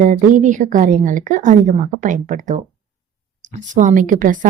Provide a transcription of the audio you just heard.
தெய்வீக காரியங்களுக்கு அதிகமாக பயன்படுத்துவோம். சுவாமிக்கு பிரசாதம்.